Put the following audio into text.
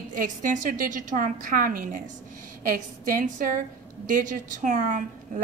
Extensor digitorum communis, extensor digitorum